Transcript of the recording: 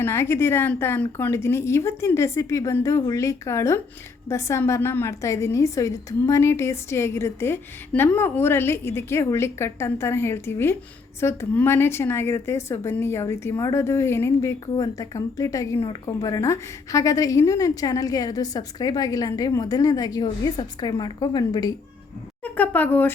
ಚೆನ್ನಾಗಿದ್ದೀರಾ ಅಂತ ಅಂದ್ಕೊಂಡಿದ್ದೀನಿ. ಇವತ್ತಿನ ರೆಸಿಪಿ ಬಂದು ಹುಳ್ಳಿಕಾಳು ಬಸ್ಸಾಂಬಾರನ್ನ ಮಾಡ್ತಾಯಿದ್ದೀನಿ. ಸೊ ಇದು ತುಂಬಾ ಟೇಸ್ಟಿಯಾಗಿರುತ್ತೆ. ನಮ್ಮ ಊರಲ್ಲಿ ಇದಕ್ಕೆ ಹುಳ್ಳಿ ಕಟ್ಟು ಅಂತಲೇ ಹೇಳ್ತೀವಿ. ಸೊ ತುಂಬಾ ಚೆನ್ನಾಗಿರುತ್ತೆ. ಸೊ ಬನ್ನಿ, ಯಾವ ರೀತಿ ಮಾಡೋದು, ಏನೇನು ಬೇಕು ಅಂತ ಕಂಪ್ಲೀಟಾಗಿ ನೋಡ್ಕೊಂಬರೋಣ. ಹಾಗಾದರೆ ಇನ್ನೂ ನನ್ನ ಚಾನಲ್ಗೆ ಯಾರಾದರೂ ಸಬ್ಸ್ಕ್ರೈಬ್ ಆಗಿಲ್ಲ ಅಂದರೆ ಮೊದಲನೇದಾಗಿ ಹೋಗಿ ಸಬ್ಸ್ಕ್ರೈಬ್ ಮಾಡ್ಕೊಂಡು ಬಂದುಬಿಡಿ. ಕಪ್ ಆಗುವಷ್ಟು.